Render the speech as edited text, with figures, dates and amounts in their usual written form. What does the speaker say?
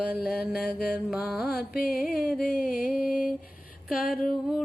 நகர் மார்பேரே. கருவு.